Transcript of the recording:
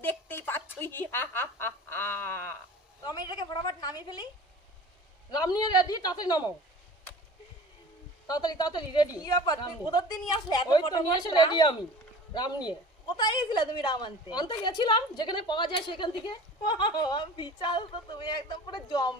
দেখতেই পাচ্ছ। তো আমি এটাকে ফটাফট নামিয়ে ফেলি। রাম নিয়ে রেডি, তাড়াতাড়ি নামাও, তাড়াতাড়ি তাড়াতাড়ি রেডি। কি ব্যাপার, তুমি কোথা দিয়ে নিয়ে আসলে এত? ওই তো নিয়ে এসে রেডি আমি রাম নিয়ে। কোথায় গেছিলে তুমি রাম আনতে? আনতে গেছিলাম যেখানে পাওয়া যায় সেখান থেকে। বিশাল তো তুমি একদম পুরো জম।